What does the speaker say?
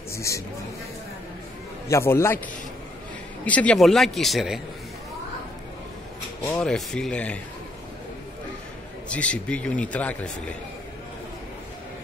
JCB. Διαβολάκι. Είσαι διαβολάκι είσαι ρε. Ωρε φίλε. JCB Unitrack ρε φίλε.